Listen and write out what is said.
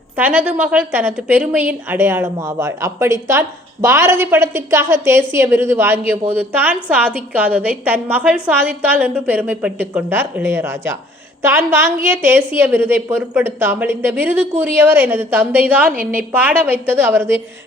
தனது மகள் தனது பெருமையின் அடையாளமாவாள். அப்படித்தான் பாரதி படத்திற்காக தேசிய விருது வாங்கிய போது தான் சாதிக்காததை தன் மகள் சாதித்தாள் என்று பெருமைப்பட்டு கொண்டார் இளையராஜா. தான் வாங்கிய தேசிய விருதை பொருட்படுத்தாமல் இந்த விருது கூறியவர் எனது தந்தைதான், என்னை பாட வைத்தது அவரது